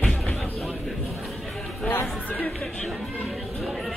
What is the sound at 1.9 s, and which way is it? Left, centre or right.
Chatter, left.